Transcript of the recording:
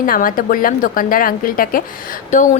নামাতে বললাম দোকানদার আঙ্কেলটাকে। তো।